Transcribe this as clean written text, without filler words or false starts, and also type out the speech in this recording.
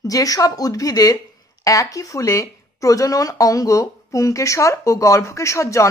যেসব উদ্ভিদের একই ফুলে প্রজনন অঙ্গ পুংকেশর ও গর্ভকেশর